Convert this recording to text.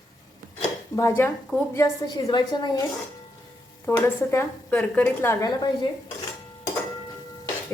भाज्या खूप जास्त शिजवायच्या नाही आहेत, थोडंसं त्या करकरीत लागायला पाहिजे.